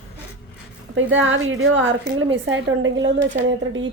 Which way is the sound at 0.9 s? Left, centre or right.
Right.